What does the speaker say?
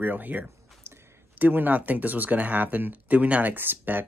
Real here. Did we not think this was going to happen? Did we not expect